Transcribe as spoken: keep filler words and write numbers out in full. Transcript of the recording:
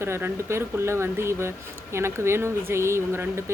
ரெண்டு பேருக்குள்ளே வந்து இவ எனக்கு வேணும் விஜய், இவங்க ரெண்டு பேர்.